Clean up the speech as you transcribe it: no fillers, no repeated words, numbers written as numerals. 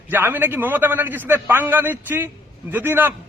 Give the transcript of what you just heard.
যে আমি নাকি মমতা ব্যানার্জির সাথে পাঙ্গা নিচ্ছি, যদি না।